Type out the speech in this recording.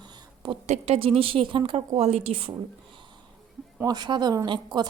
প্রত্যেকটা জিনিসই এখানকার কোয়ালিটিফুল, অসাধারণ এক কথা।